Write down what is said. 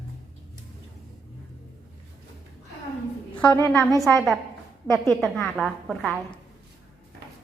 เขาแนะนำให้ใช้แบบติดต่างหากเหรอคนขาย?